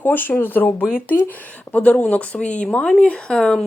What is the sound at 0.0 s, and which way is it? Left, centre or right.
A woman's voice, left.